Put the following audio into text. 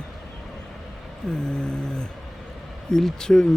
1층,